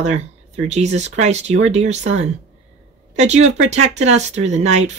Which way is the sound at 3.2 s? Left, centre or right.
Right.